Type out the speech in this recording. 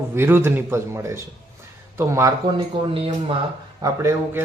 વિરુદ્ધ નિપજ મળે છે. તો માર્કોનિકોવ નિયમમાં આપણે એવું કે